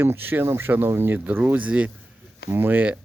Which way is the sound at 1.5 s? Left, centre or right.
Right.